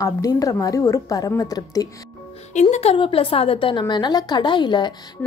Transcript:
அப்படின்ற மாதிரி ஒரு பரம திருப்தி. இந்த கருவேப்பிலை சாதத்தை நம்ம நல்லா கடாயில்